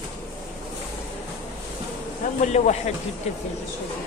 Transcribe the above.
هم اللوحات جدا.